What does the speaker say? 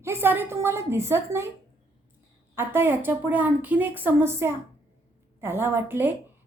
हे सारे तुम्हाला दिसत नाही? आता याच्यापुढे आणखीन एक समस्या. त्याला वाटले.